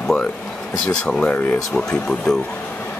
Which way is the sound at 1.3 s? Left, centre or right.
Left.